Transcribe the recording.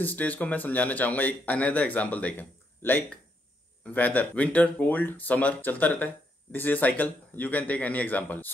इस स्टेज को मैं समझाना चाहूंगा एक अनदर एग्जांपल देखें, like weather, winter, cold, summer चलता रहता है। This is cycle, you can take any example.